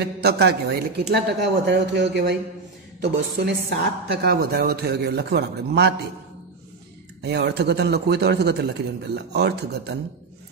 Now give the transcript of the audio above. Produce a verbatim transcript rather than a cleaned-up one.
ટકા કહેવાય. એટલે કેટલા ટકા વધારો થયો કહેવાય? તો બસો ને સાત ટકા વધારો થયો કહેવાય. લખવાનું આપણે માટે અહીંયા અર્થઘટન લખવું હોય તો અર્થઘટન લખી દેવાનું પહેલાં. અર્થઘટન.